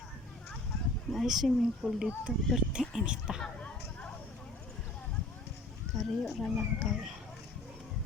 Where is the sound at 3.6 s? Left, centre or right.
Left.